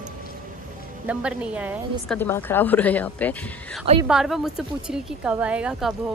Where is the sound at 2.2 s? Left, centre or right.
Centre.